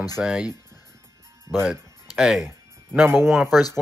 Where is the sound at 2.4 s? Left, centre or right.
Right.